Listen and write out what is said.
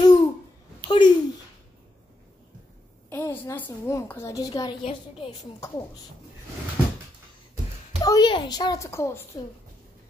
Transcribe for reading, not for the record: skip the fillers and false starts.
New hoodie. And it's nice and warm because I just got it yesterday from Kohl's. Oh yeah, and shout out to Kohl's too.